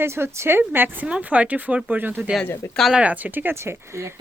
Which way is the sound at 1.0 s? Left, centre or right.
Right.